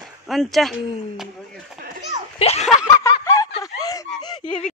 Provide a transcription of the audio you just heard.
Ancha. ये भी।